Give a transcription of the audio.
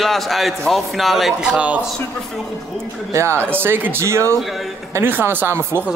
Helaas uit, halve finale heeft hij gehaald. Super veel gedronken. Dus ja, zeker Gio. En nu gaan we samen vloggen.